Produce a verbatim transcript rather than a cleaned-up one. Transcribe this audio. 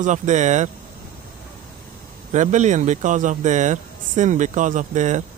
Of their rebellion, because of their sin, because of their